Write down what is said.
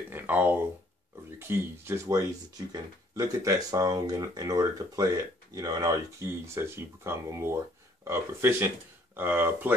In all of your keys, just ways that you can look at that song in order to play it, you know, in all your keys as you become a more proficient player.